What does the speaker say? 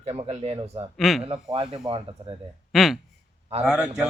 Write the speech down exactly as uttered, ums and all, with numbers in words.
Chemical లేను sir. ఉమ్. అందులో quality బాగుంటుంది సార్ ఇది. ఉమ్. ఆరోగ్యానికి.